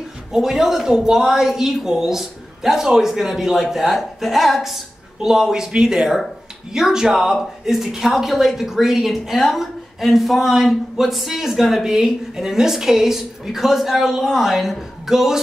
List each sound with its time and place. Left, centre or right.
0.3 s speech: centre